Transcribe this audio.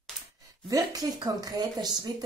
Wirklich konkrete Schritte.